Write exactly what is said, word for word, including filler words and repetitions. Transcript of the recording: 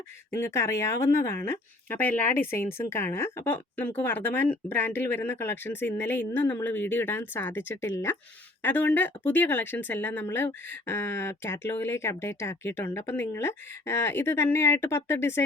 നിങ്ങൾക്കറിയാവുന്നതാണ്. അപ്പോൾ എല്ലാ ഡിസൈൻസും കാണുക. അപ്പോൾ നമുക്ക് വർദ്ധമാൻ ബ്രാൻഡിൽ വരുന്ന കളക്ഷൻസ് ഇന്നലെ ഇന്നും നമ്മൾ വീഡിയോ ഇടാൻ സാധിച്ചിട്ടില്ല. അതുകൊണ്ട് പുതിയ കളക്ഷൻസ് എല്ലാം നമ്മൾ കാറ്റലോഗിലേക്ക് അപ്ഡേറ്റ് ആക്കിയിട്ടുണ്ട്. അപ്പം നിങ്ങൾ ഇത് തന്നെയായിട്ട് പത്ത് ഡിസൈൻ.